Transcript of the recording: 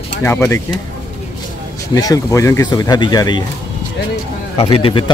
यहाँ पर देखिए निःशुल्क भोजन की सुविधा दी जा रही है। काफ़ी दिव्यता।